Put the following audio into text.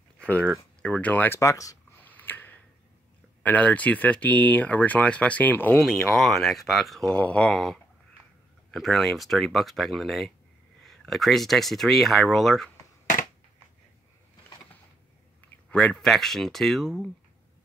For their original Xbox. Another 250 original Xbox game, only on Xbox. Ho, ho, ho. Apparently it was 30 bucks back in the day. A Crazy Taxi 3 High Roller. Red Faction 2.